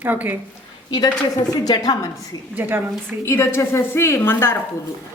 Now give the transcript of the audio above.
Okay. ఇది వచ్చేసేసి జటామన్సి. జటామన్సి. ఇది వచ్చేసేసి మందార పూలు.